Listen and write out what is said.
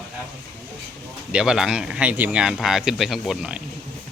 เดี๋ยววันหลังให้ทีมงานพาขึ้นไปข้างบนหน่อย